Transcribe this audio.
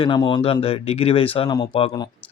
நம்ம வந்து அந்த டிகிரி வைஸாக நம்ம பார்க்கணும்.